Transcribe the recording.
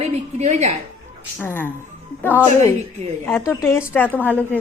বিক্রি হয়ে যায়। হ্যাঁ, তা হবে। বিক্রি হয়ে যায়। এত টেস্ট, এত ভালো খেতে।